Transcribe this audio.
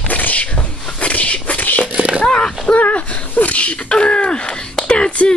That's it.